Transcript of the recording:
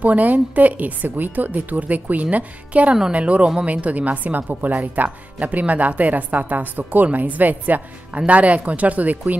Componente e seguito dei tour dei Queen, che erano nel loro momento di massima popolarità. La prima data era stata a Stoccolma, in Svezia. Andare al concerto dei Queen.